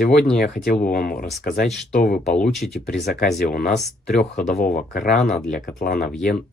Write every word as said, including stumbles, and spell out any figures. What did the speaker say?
Сегодня я хотел бы вам рассказать, что вы получите при заказе у нас трехходового крана для котла Navien.